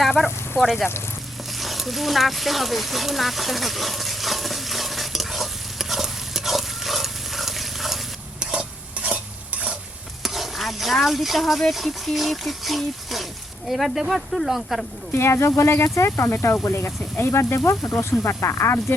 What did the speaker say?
আবার পরে যাবে। শুধু নাড়তে হবে, শুধু নাড়তে হবে। আর জাল দিতে হবে টিপ টিপ টিপ টিপ করে। এবার দেবো একটু লঙ্কার গুঁড়ো। পেঁয়াজও গলে গেছে, টমেটোও গলে গেছে। এইবার দেবো রসুন বাটা। আর যে